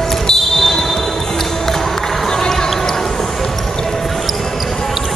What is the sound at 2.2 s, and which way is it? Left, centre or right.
Basketball bounce, centre.